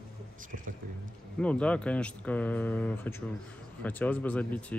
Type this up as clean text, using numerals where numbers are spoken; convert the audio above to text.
Спартаку? Ну да, конечно, хотелось бы забить.